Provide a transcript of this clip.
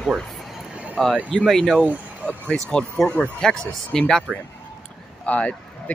Worth. You may know a place called Fort Worth, Texas, named after him. The